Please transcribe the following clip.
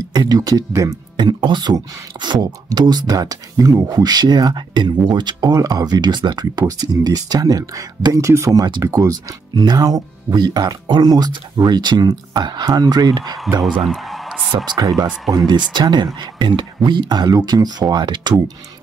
Educate them, and also for those that, you know, who share and watch all our videos that we post in this channel. Thank you so much, because now we are almost reaching 100,000 subscribers on this channel, and we are looking forward to